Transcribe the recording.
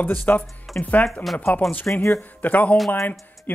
This stuff. In fact, I'm gonna pop on the screen here, the cajon line.